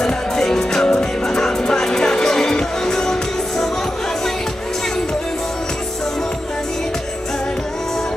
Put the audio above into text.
나한테 한번 해봐 아무 말이라도. 지금 놀고 있어 뭐하니? 지금 놀고 있어 뭐하니?